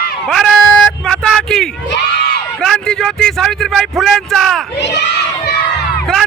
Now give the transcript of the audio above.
भारत माता की! क्रांती ज्योती सावित्रीबाई फुलेंचा.